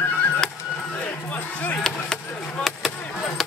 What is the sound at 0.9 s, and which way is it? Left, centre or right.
Chop, centre.